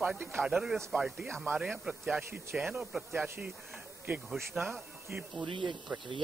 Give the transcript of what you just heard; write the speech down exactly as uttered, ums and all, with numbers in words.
Party cadre based party, हमारे यहाँ प्रत्याशी चयन और प्रत्याशी की घोषणा की पूरी एक प्रक्रिया।